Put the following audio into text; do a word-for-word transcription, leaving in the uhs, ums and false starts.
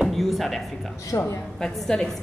New South Africa. Sure. Yeah. But still.